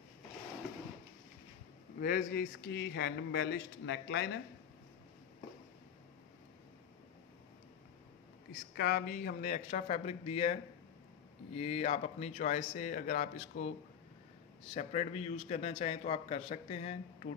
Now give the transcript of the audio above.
Wears ये इसकी hand embellished neckline है। इसका भी हमने एक्स्ट्रा फैब्रिक दिया है। ये आप अपनी चॉइस से अगर आप इसको सेपरेट भी यूज़ करना चाहें तो आप कर सकते हैं। 2